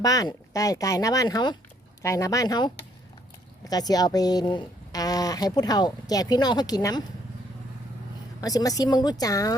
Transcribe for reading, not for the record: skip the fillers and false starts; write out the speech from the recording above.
บ้าน กายหน้าบ้านเฮา กายหน้าบ้านเฮา ก็สิเอาไปให้ผู้เฒ่าแจกพี่น้องเฮากินนำ เฮาสิมาซิมเบิ่งดูจ้า